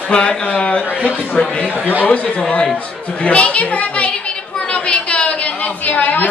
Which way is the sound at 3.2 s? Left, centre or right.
Left.